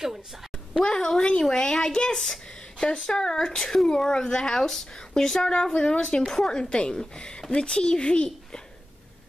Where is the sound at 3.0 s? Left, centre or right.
Centre.